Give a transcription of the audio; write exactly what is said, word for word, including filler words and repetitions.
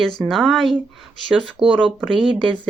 Знає, що скоро прийде.